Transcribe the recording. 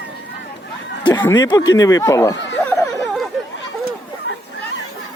Тягни, поки не випала.